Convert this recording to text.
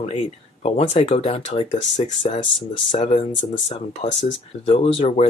8. But once I go down to like the 6S and the 7s and the 7 Pluses, those are where